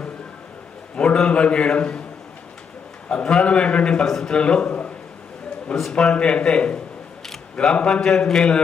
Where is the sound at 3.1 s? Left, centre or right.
Centre.